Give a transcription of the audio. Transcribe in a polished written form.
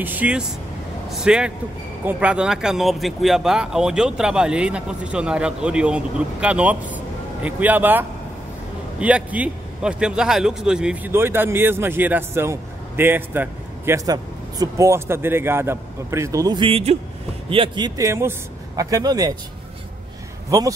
X, certo? Comprada na Canopus em Cuiabá, onde eu trabalhei na concessionária Orion do grupo Canopus em Cuiabá. E aqui nós temos a Hilux 2022 da mesma geração desta que esta suposta delegada apresentou no vídeo. E aqui temos a caminhonete. Vamos